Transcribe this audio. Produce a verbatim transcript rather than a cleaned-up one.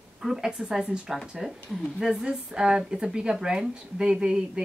Group exercise instructor. Mm-hmm. There's this, uh, it's a bigger brand. They, they, they.